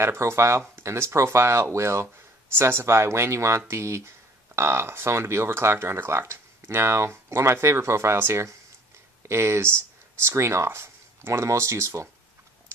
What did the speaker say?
Add a profile, and this profile will specify when you want the phone to be overclocked or underclocked. Now, one of my favorite profiles here is screen off, one of the most useful.